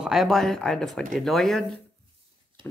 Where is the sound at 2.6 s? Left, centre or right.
Right.